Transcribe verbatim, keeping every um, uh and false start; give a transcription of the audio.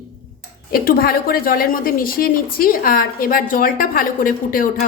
একটু ভালো করে জলের মধ্যে মিশিয়ে নিচ্ছি। আর এবার জলটা ভালো করে ফুটে ওঠা।